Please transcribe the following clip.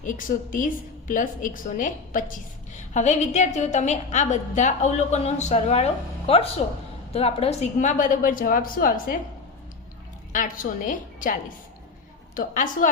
130 plus 125. હવે વિદ્યાર્થીઓ, તમે આ બધા અવલોકનોનો સરવાળો કરશો તો આપણો સિગ્મા બરોબર જવાબ શું આવશે? 840. તો આ શું?